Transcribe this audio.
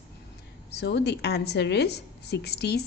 So the answer is 60.